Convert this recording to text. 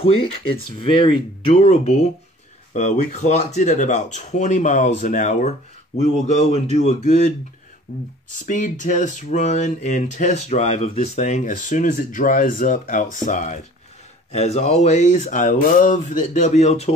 Quick, it's very durable. We clocked it at about 20 miles an hour. We will go and do a good speed test run and test drive of this thing as soon as it dries up outside. As always, I love that WLtoys